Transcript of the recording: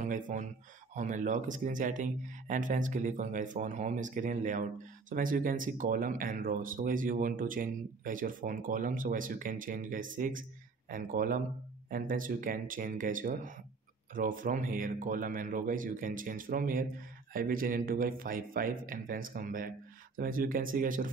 Guys phone home and lock screen setting, and friends click on guys phone home screen layout. So guys you can see column and row. So guys you want to change guys your phone column, so guys you can change guys 6 and column, and friends you can change guys your row from here, column and row guys you can change from here. I will change into guys 5 5 and friends come back. So as you can see guys your